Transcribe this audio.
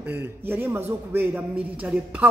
yali emaze okubeera military power.